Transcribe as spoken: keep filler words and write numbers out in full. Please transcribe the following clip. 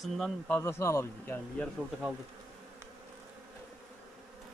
Yarısından fazlasını alabildik. Yani bir yarısı orada kaldı.